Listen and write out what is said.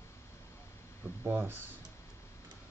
The bus.